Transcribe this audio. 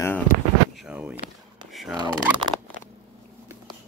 Now, shall we? Shall we?